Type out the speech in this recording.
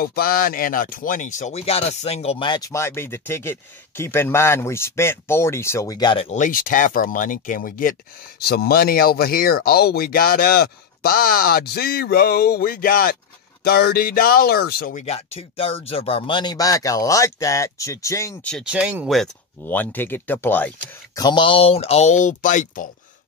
Fine, and a 20. So we got a single match. Might be the ticket. Keep in mind, we spent 40, so we got at least half our money. Can we get some money over here? Oh, we got a 5-0. We got $30. So we got 2/3 of our money back. I like that. Cha-ching, cha-ching with one ticket to play. Come on, Old Faithful.